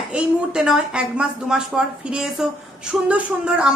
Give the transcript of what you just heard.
এই মুহূর্তে নয়, 1 মাস 2 মাস পর ফিরে এসো। সুন্দর সুন্দর।